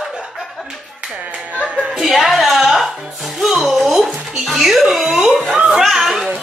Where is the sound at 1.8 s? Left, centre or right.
Centre.